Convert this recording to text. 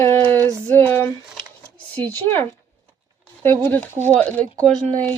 З січня. Та й буде кожний.